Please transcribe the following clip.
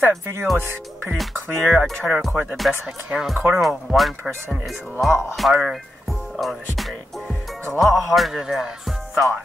That video was pretty clear. I try to record the best I can. Recording with one person is a lot harder on the straight. It's a lot harder than I thought.